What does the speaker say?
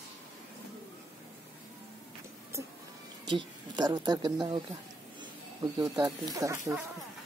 जी उतार उतार करना होगा। ओके उतार दे उसको।